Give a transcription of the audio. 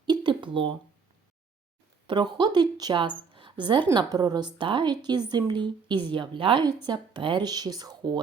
І тепло. Проходить час, зерна проростають із землі і з'являються перші сходи.